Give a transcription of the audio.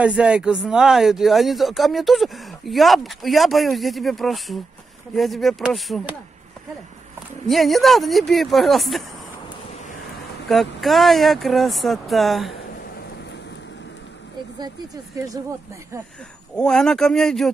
Хозяйку знают. И они ко мне тоже. Я боюсь, я тебя прошу. Я тебя прошу. Не, не надо, не бей, пожалуйста. Какая красота. Экзотическое животное. Ой, она ко мне идет.